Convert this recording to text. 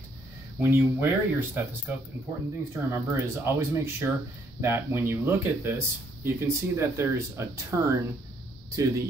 When you wear your stethoscope, important things to remember is always make sure that when you look at this, you can see that there's a turn to the